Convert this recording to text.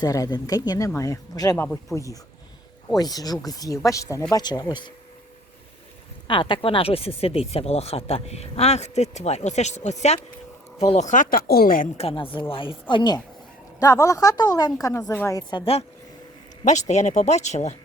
Серединки? Ні, немає. Вже, мабуть, поїв. Ось жук з'їв. Бачите, не бачила? Ось. А, так вона ж ось і сидить, ця волохата. Ах ти тварь. Оце ж оця волохата Оленка називається. О, ні. Да, волохата Оленка називається, да. Бачите, я не побачила.